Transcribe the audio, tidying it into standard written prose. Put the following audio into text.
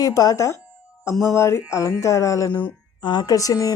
ఈ పాట అమ్మవారి అలంకారాలను ఆకర్షణీయ.